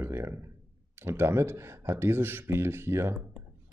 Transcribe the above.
Wählen. Und damit hat dieses Spiel hier